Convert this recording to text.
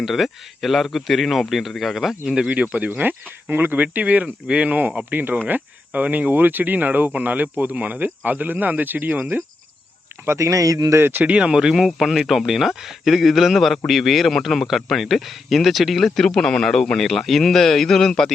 அப்படின்றது எல்லாருக்கும் தெரியணும் அப்படின்றதுக்காக தான் இந்த வீடியோ பதிவுங்க. உங்களுக்கு வெட்டி வேர் வேணும் அப்படின்றவங்க நீங்கள் ஒரு செடி நடவு பண்ணாலே போதுமானது. அதுலேருந்து அந்த செடியை வந்து பார்த்திங்கன்னா இந்த செடியை நம்ம ரிமூவ் பண்ணிட்டோம் அப்படின்னா இதுலேருந்து வரக்கூடிய வேரை மட்டும் நம்ம கட் பண்ணிவிட்டு இந்த செடிகளை திரும்ப நம்ம நடவு பண்ணிடலாம். இந்த இதுலேருந்து.